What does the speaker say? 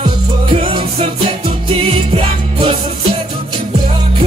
Към сърцето ти пряк път.